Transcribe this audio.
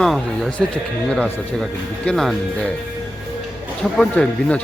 13째 경매라서 제가 좀 늦게 나왔는데 첫 번째 민어.